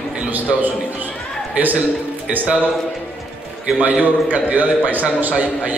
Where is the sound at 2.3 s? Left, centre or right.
Right.